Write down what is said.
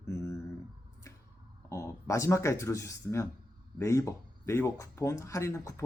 마지막까지 들어주셨으면 네이버 쿠폰, 할인 쿠폰.